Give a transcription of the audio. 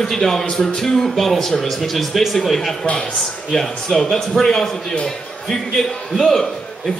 $50 for two bottle service, which is basically half price. Yeah, so that's a pretty awesome deal. If you can get, look, if